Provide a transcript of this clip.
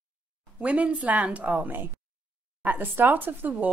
Women's Land Army. At the start of the war,